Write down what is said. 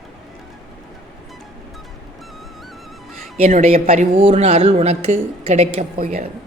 என்னுடைய பரிபூர்ண அருள் உனக்கு கிடைக்கப் போகிறது.